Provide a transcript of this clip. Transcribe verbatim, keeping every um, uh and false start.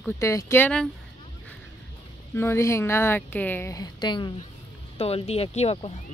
Que ustedes quieran. No dejen nada que estén todo el día aquí, va.